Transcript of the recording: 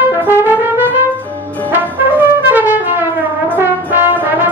(no speech)